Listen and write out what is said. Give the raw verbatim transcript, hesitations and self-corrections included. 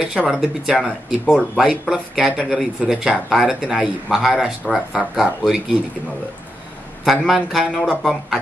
സുരക്ഷ വർദ്ധിപ്പിച്ചാണ് ഇപ്പോൾ Y plus category സുരക്ഷ താരത്തിനായി മഹാരാഷ്ട്ര സർക്കാർ ഒരുക്കിയിരിക്കുന്നത്. സൽമാൻ ഖാനോടൊപ്പം.